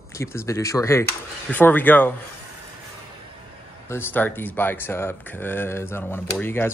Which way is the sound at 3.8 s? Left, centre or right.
Centre.